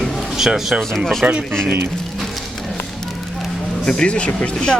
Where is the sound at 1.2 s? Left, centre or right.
Right.